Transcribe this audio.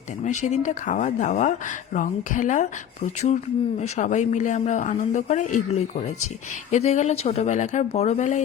মানে সেদিনটা খাওয়া দাওয়া, রং খেলা, প্রচুর সবাই মিলে আমরা আনন্দ করে এগুলোই করেছি। এতে গেল ছোটোবেলাকার। বড়োবেলায়।